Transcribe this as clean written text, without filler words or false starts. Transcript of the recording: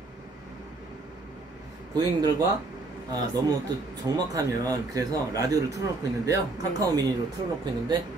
고객님들과 너무 또 적막하면 그래서 라디오를 틀어놓고 있는데요. 카카오 미니로 틀어놓고 있는데.